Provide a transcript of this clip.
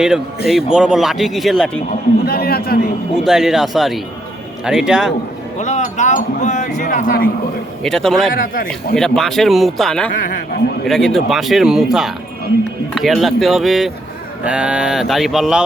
এই বড় বড় লাঠি কিসের লাঠি? উদাইলের আচারি। আর এটা এটা তো মনে হয় এটা বাঁশের মুতা না? এটা কিন্তু বাঁশের মুথা, খেয়াল রাখতে হবে। দাঁড়িপাল্লাও।